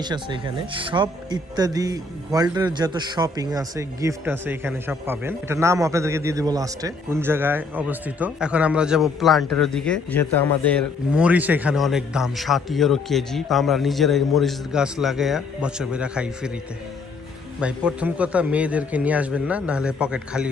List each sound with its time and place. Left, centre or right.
0.0 s speech: centre
17.6 s speech: centre